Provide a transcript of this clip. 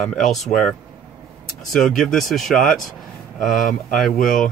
elsewhere. So give this a shot. I will